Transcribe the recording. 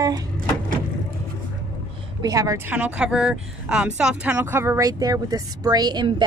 We have our tonneau cover, soft tonneau cover right there with the spray embedded.